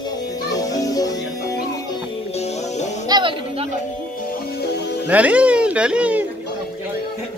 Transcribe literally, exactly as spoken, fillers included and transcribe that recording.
လဲလီလဲလီ။